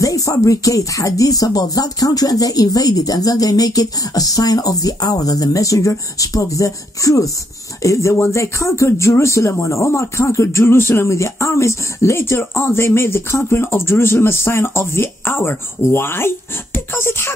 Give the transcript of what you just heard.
They fabricate hadiths about that country and they invade it, and then they make it a sign of the hour that the messenger spoke the truth. When they conquered Jerusalem, when Omar conquered Jerusalem with the armies, later on they made the conquering of Jerusalem a sign of the hour. Why? Because it happened.